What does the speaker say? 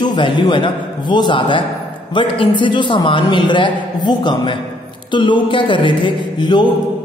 जो वैल्यू है ना वो ज्यादा है, बट इनसे जो सामान मिल रहा है वो कम है। तो लोग क्या कर रहे थे, लोग